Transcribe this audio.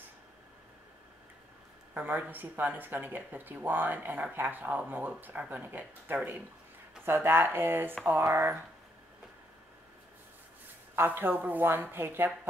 Our emergency fund is going to get 51, and our cash envelopes are going to get 30. So that is our October 1 paycheck.